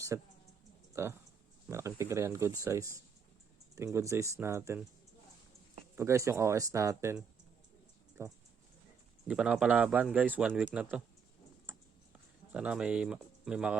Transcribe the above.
Set. Ito. Malaking tigre yan, good size. Ito yung good size natin. Ito guys, yung OS natin. Ito. Hindi pa nakapalaban guys, 1 week na to. Sana may maka